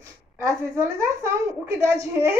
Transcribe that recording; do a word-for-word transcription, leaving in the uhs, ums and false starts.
As visualizações, o que dá dinheiro.